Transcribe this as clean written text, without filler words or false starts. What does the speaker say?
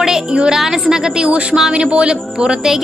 യുറാനസിനകത്തെ ഊഷ്മാവിന് പോലും പുറത്തേക്ക്